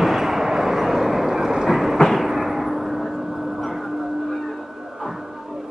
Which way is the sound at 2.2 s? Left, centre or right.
Centre.